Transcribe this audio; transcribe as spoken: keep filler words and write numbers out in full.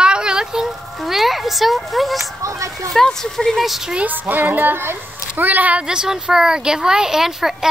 While we were looking, we're, so we just found some pretty nice trees, and uh, we're gonna have this one for our giveaway and for.